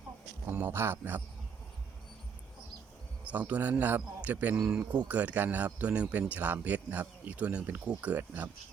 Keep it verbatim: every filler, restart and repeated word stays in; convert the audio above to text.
ของหมอภาพนะครับ สองตัวนั้นนะครับจะเป็นคู่เกิดกันนะครับ ตัวหนึ่งเป็นฉลามเพชรนะครับ อีกตัวหนึ่งเป็นคู่เกิดนะครับ